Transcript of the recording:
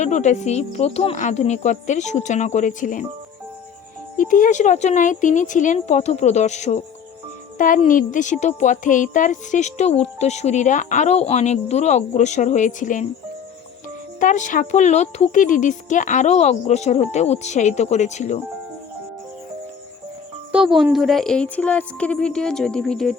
হেরোডোটাসই প্রথম আধুনিকত্বের সূচনা করেছিলেন। ইতিহাস রচনায় তিনি ছিলেন পথপ্রদর্শক। তার নির্দেশিত পথেই তার শ্রেষ্ঠ উত্তরসূরিরা আরও অনেক দূর অগ্রসর হয়েছিলেন। তার সাফল্য থুকিডিডিসকে আরও অগ্রসর হতে উৎসাহিত করেছিল। তো বন্ধুরা, এই ছিল আজকের ভিডিও। যদি ভিডিও